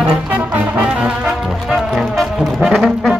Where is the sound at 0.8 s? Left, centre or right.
Centre.